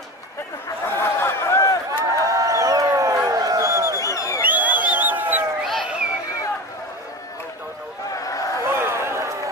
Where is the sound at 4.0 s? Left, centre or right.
Left.